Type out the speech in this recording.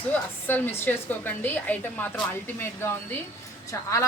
అస్సలు మిస్ చేసుకోకండి. ఐటమ్ మాత్రం అల్టిమేట్గా ఉంది చాలా.